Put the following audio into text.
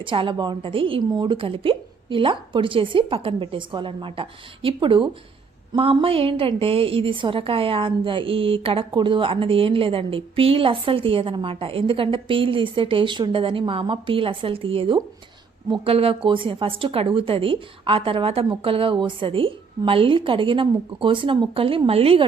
చాలా బాగుంటుంది. ఈ మూడు కలిపి ఇలా పొడి చేసి పక్కన పెట్టేసుకోవాలన్నమాట. ఇప్పుడు మా అమ్మ ఏంటంటే ఇది సొరకాయ ఈ కడగకూడదు అన్నది ఏం లేదండి, పీల్ అస్సలు తీయదనమాట. ఎందుకంటే పీల్ తీస్తే టేస్ట్ ఉండదని మా అమ్మ పీల్ అస్సలు తీయదు. ముక్కలుగా కోసి ఫస్ట్ కడుగుతుంది, ఆ తర్వాత ముక్కలుగా కోస్తుంది, మళ్ళీ కడిగిన కోసిన ముక్కల్ని మళ్ళీ.